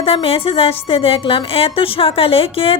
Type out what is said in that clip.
Message আসতে দেখলাম, এত সকালে কে।